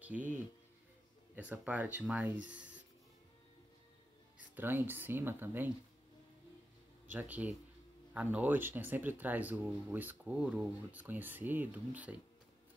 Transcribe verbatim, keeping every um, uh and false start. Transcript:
Aqui, essa parte mais estranha de cima também, já que a noite, né, sempre traz o, o escuro, o desconhecido, não sei.